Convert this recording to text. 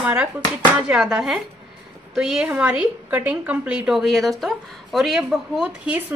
हमारा कितना ज़्यादा है। तो ये हमारी कटिंग कंप्लीट हो गई है दोस्तों, और ये बहुत ही।